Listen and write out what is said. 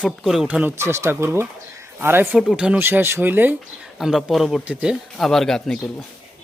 Foot করে উঠানোর চেষ্টা করব। 2.5 ফুট উঠানো শেষ হইলেই আমরা পরবর্তীতে আবার গাঁথনি করব।